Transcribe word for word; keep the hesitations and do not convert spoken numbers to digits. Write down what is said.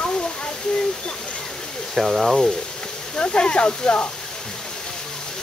老虎还是小老虎？小老虎。那太小只哦。